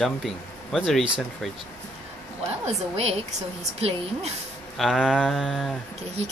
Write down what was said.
Jumping. What's the reason for it? Well, he's awake, so he's playing. Ah. Okay, he